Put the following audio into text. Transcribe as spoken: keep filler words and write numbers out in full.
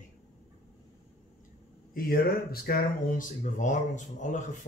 U Here, beskerm ons en bewaar ons van alle gevaar.